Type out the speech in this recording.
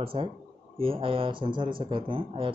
Side ये IIR sensor इसे कहते हैं। IIR।